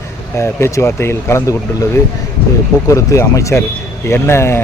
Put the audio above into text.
பேச்சுவார்த்தையில் கலந்து கொண்டுள்ளது. போக்குவரத்து அமைச்சர் என்ன